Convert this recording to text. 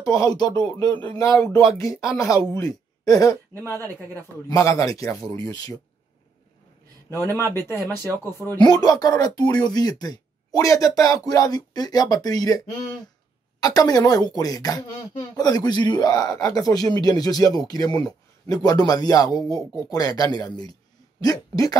To hau tondũ na andũ angĩ ana hau rĩ. Ehe. Nĩ matharĩkagĩra bũrũri ũcio. Magatharĩkĩra bũrũri ũcio. Nao nĩ mambĩte hema ciao kũu bũrũri. Mũndũ akarora tu ũrĩa ũthiĩte, ũrĩa njata yaku ĩrathiĩ yambatĩrĩire, akamenya no ĩgũkũrenga. Kwanza thikũ ici anga social media nĩcio ciathũkire mũno, nĩkuo andũ mathiaga kũrenganĩra mĩri.